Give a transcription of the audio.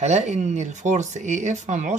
هلاقي ان ال force AF.